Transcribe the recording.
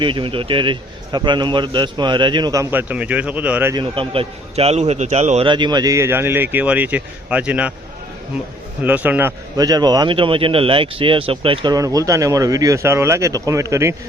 છે મિત્રો, અત્યારે છાપરા નંબર 10માં હરાજીનું કામકાજ તમે જોઈ શકો છો. હરાજીનું કામકાજ ચાલુ છે, તો ચાલો હરાજીમાં જઈએ, જાણી લઈએ કેવા રહી છે આજના લસણના બજાર ભાવ. આ મિત્રો, અમારી channel like, share, subscribe કરવાનું ભૂલતા નહીં. અમારો વિડીયો સારો લાગે તો કોમેન્ટ કરી.